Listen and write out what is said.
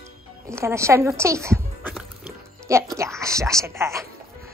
You're going to show them your teeth. Yep, yeah, that's in there.